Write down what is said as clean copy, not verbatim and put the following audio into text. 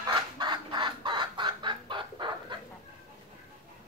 (no speech)